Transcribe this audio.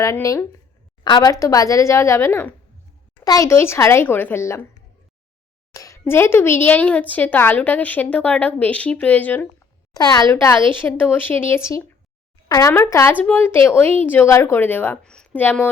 নেই, আবার তো বাজারে যাওয়া যাবে না, তাই দই ছাড়াই করে ফেললাম। যেহেতু বিরিয়ানি হচ্ছে তো আলুটাকে সেদ্ধ করাটা বেশি প্রয়োজন, তাই আলুটা আগেই সেদ্ধ বসিয়ে দিয়েছি। আর আমার কাজ বলতে ওই জোগাড় করে দেওয়া, যেমন।